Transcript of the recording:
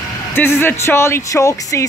This is a Charlie Chalksy